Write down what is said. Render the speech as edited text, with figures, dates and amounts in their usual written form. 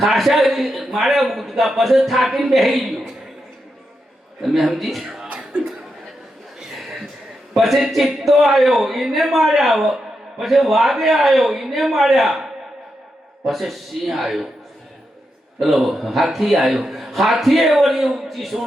ખાસા માર્યા કૂદકા, પછી થાકીને બેસી ગયો. તમે સમજી? પછી ચિત્તો આવ્યો, એને માર્યા. પછી વાઘે આવ્યો, એને માર્યા. પછી સિંહ આવ્યો, પેલો હાથી આવ્યો, હાથીએ વળી ઊંચી.